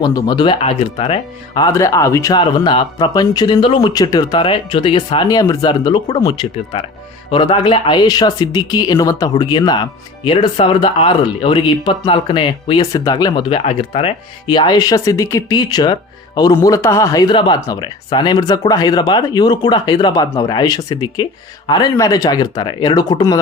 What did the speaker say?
ಒಂದು ಮದುವೆ ಆಗಿರ್ತಾರೆ. ಆದರೆ ಆ ವಿಚಾರವನ್ನ ಪ್ರಪಂಚದಿಂದಲೂ ಮುಚ್ಚಿಟ್ಟಿರ್ತಾರೆ, ಜೊತೆಗೆ ಸಾನಿಯಾ ಮಿರ್ಜಾರಿಂದಲೂ ಕೂಡ ಮುಚ್ಚಿಟ್ಟಿರ್ತಾರೆ. ಅವರದಾಗಲೇ ಆಯೇಷಾ ಸಿದ್ದಿಕಿ ಎನ್ನುವಂಥ ಹುಡುಗಿಯನ್ನ 2006ರಲ್ಲಿ ಅವರಿಗೆ 24ನೇ ವಯಸ್ಸಿದ್ದಾಗಲೇ ಮದುವೆ ಆಗಿರ್ತಾರೆ. ಈ ಆಯೇಷಾ ಸಿದ್ದಿಕಿ ಟೀಚರ್, ಅವರು ಮೂಲತಃ ಹೈದರಾಬಾದ್ನವರೇ. ಸಾನಿಯಾ ಮಿರ್ಜಾ ಕೂಡ ಹೈದರಾಬಾದ್, ಇವರು ಕೂಡ ಹೈದರಾಬಾದ್ನವರೇ. ಆಯೇಷಾ ಸಿದ್ದಿಕಿ ಅರೇಂಜ್ ಮ್ಯಾರೇಜ್ ಆಗಿರ್ತಾರೆ. ಎರಡು ಕುಟುಂಬದ.